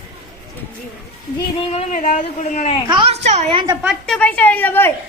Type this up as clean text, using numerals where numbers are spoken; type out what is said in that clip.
G, நீங்களும் ஏதாவது கொடுங்களேன். காசா? என்கிட்ட 10 பைசா இல்லை பாய்.